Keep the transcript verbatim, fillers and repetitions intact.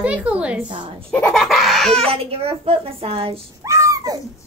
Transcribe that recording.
Ticklish. Massage. Well, you gotta give her a foot massage.